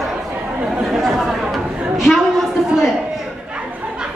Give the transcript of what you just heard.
Howie wants to flip.